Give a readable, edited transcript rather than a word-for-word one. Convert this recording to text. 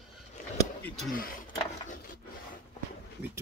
Between.